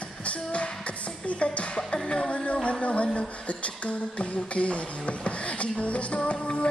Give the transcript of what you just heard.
So I could say that, but I know, I know, I know, I know that you're gonna be okay anyway. You know there's no.